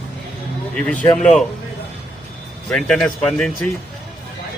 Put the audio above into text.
ఈ విషయంలో వెంటనే స్పందించి.